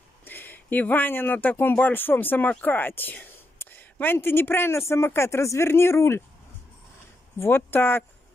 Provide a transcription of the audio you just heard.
И Ваня на таком большом самокате. Вань, ты неправильно самокат, разверни руль. Вот так.